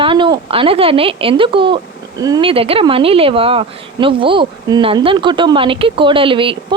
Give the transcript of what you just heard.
రాను అనగానే, ఎందుకు, నీ దగ్గర మనీ లేవా? నువ్వు నందన్ కుటుంబానికి కోడలివి.